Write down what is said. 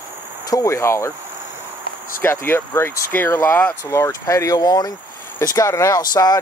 Toy hauler. It's got the upgrade scare lights, a large patio awning. It's got an outside